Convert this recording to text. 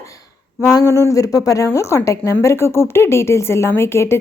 வாங்கணும்னு விருப்பப்படுறவங்க கான்டாக்ட் நம்பருக்கு கூப்பிட்டு டீட்டெயில்ஸ் எல்லாமே கேட்டு.